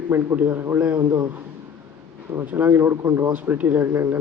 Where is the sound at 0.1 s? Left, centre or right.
Right.